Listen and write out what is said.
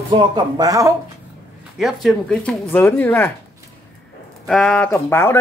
Do cẩm báo ghép trên một cái trụ dớn như này. Cẩm báo đây.